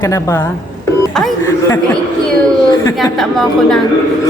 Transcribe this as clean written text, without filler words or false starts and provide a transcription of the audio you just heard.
Ka na ba? Ay, thank you. Binata mo ako ng